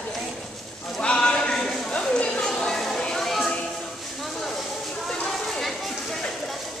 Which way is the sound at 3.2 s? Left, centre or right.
Centre.